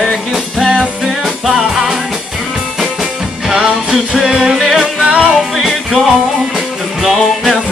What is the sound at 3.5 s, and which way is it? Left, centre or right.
Music, centre.